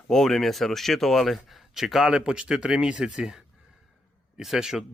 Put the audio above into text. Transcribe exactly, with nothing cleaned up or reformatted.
Вовремя ся розчитували, чекали почти три місяці. І все, що.